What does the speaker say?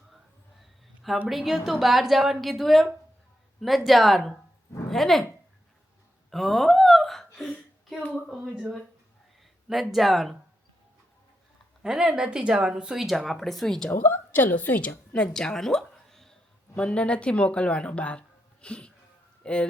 સાંભળી ગયો તું બહાર જવાનું કીધું એમ? નથી જવાનું, હે ને? હો, કેવું જોવે. નથી જવાનું, હે ને? નથી જવાનું. સુઈ જાઓ, આપણે સુઈ જાઓ હો. ચલો સુઈ જાઓ, નથી જવાનું હો. મને નથી મોકલવાનો બહાર. એ.